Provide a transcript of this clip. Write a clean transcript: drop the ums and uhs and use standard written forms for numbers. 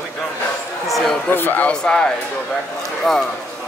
He said, bro, It's for outside. It go back and forth.